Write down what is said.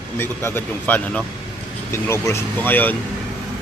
Umikot agad yung fan, ano. So tinroubleshoot ko ngayon.